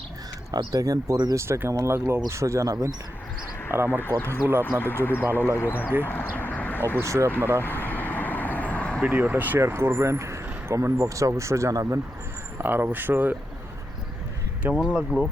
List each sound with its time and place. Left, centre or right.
0.7 s speech: right
1.1 s speech: right
1.4 s speech: right
3.7 s speech: right
4.0 s speech: left
4.7 s speech: right
5.5 s speech: left
6.0 s a sound: left
7.0 s speech: right
7.6 s vehicle: left
9.0 s speech: right
12.5 s speech: right
14.6 s speech: centre